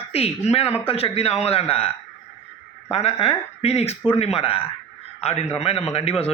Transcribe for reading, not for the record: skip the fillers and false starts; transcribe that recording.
சக்தி, உண்மையான மக்கள் சக்தின்னு அவங்க தான்டா. பீனிக்ஸ் பூர்ணிமாடா அப்படின்ற மாதிரி நம்ம கண்டிப்பாக.